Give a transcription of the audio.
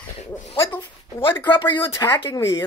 Why the crap are you attacking me?